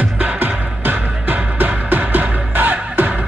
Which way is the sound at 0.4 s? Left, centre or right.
Right.